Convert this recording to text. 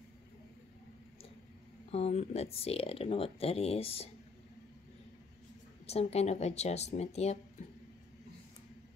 Let's see, I don't know what that is. Some kind of adjustment, yep.